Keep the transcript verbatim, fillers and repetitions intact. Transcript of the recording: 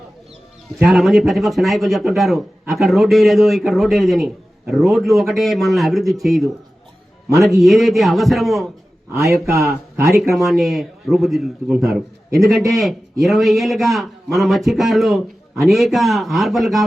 చాలా మంది ప్రతిపక్ష నాయకులు చెప్తుంటారు, అక్కడ రోడ్డు వేయలేదు, ఇక్కడ రోడ్డు వేయలేదని. రోడ్లు ఒకటే మనల్ని అభివృద్ధి చేయదు. మనకి ఏదైతే అవసరమో ఆ యొక్క కార్యక్రమాన్ని రూపుదిద్దుకుంటున్నారు. ఎందుకంటే ఇరవై ఏళ్ళుగా మన మత్స్యకారులు అనేక హార్బర్లు కావాలి.